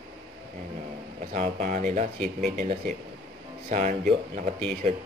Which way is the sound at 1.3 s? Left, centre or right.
Right.